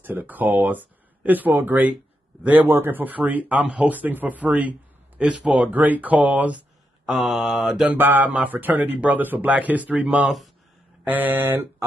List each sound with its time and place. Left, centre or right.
0.0 s speech: right
5.7 s speech: right
7.1 s speech: centre
7.4 s mantra: centre
8.0 s speech: right
11.1 s speech: right